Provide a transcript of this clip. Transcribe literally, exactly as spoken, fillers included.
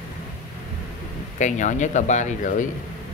Cây nhỏ nhất là ba ly rưỡi.